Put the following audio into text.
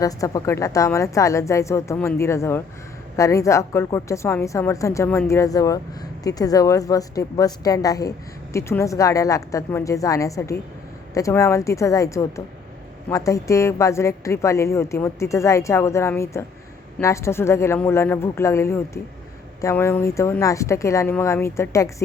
रस्ता पकडला. आता आम्हाला चालत जायचं होतं मंदिराजवळ, कारण इथं अक्कलकोटच्या स्वामी समर्थांच्या मंदिराजवळ तिथे जवळच बस स्टँड आहे, तिथूनच गाड्या लागतात म्हणजे जाण्यासाठी. त्याच्यामुळे आम्हाला तिथं जायचं होतं. मग आता इथे बाजूला एक ट्रिप आलेली होती, मग तिथं जायच्या अगोदर आम्ही इथं नाश्तासुद्धा केला. मुलांना भूक लागलेली होती, त्यामुळे मग इथं नाश्ता केला आणि मग आम्ही इथं टॅक्सी.